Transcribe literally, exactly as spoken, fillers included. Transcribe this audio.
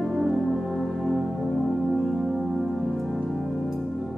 (no speech)